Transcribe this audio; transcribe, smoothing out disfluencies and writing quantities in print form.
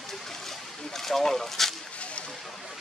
ចូល។